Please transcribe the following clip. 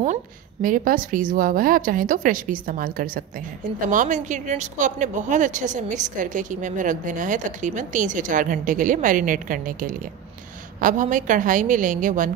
मेरे पास फ्रीज़ हुआ हुआ है, आप चाहें तो फ्रेश भी इस्तेमाल कर सकते हैं। इन तमाम इंग्रेडिएंट्स को आपने बहुत अच्छे से मिक्स करके कीमे में रख देना है तकरीबन 3 से 4 घंटे के लिए मैरिनेट करने के लिए। अब हम एक कढ़ाई में लेंगे 1